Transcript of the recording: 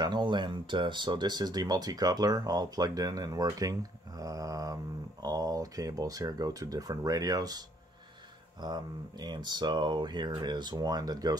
Channel, and so this is the multicoupler all plugged in and working. All cables here go to different radios, and so here is one that goes